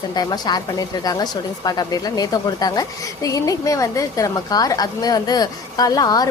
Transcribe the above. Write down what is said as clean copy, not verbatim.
டைமாக ஷேர் பண்ணிட்டு இருக்காங்க. ஷூட்டிங் ஸ்பாட் அப்டேட்லாம் நேற்று கொடுத்தாங்க. இன்றைக்குமே வந்து நம்ம கார் அதுவுமே வந்து காலைல 6.